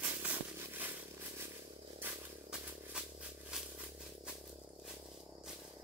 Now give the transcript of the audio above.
(no speech)